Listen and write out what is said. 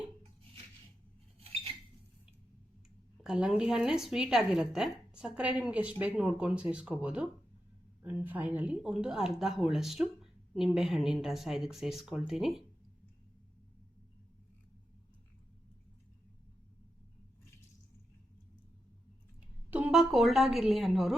ಕಲ್ಲಂಗಡಿ ಹಣ್ಣೆ ಸ್ವೀಟ್ ಆಗಿರುತ್ತೆ, ಸಕ್ಕರೆ ನಿಮ್ಗೆ ಎಷ್ಟು ಬೇಕು ನೋಡ್ಕೊಂಡು ಸೇರಿಸ್ಕೋಬೋದು. ಆ್ಯಂಡ್ ಫೈನಲಿ ಒಂದು ಅರ್ಧ ಹೋಳಷ್ಟು ನಿಂಬೆಹಣ್ಣಿನ ರಸ ಇದಕ್ಕೆ ಸೇರಿಸ್ಕೊಳ್ತೀನಿ. ತುಂಬ ಕೋಲ್ಡಾಗಿರಲಿ ಅನ್ನೋರು.